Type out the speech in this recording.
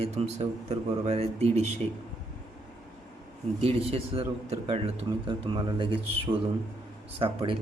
हे तुमचं उत्तर बरोबर आहे 150. 150चं जर उत्तर काढलं तुम्ही तर तुम्हाला लगेच शोधून सापडेल.